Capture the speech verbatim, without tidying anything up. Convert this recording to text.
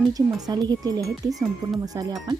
मी जे मसाले घेतलेले आहेत ते संपूर्ण मसाले आपण.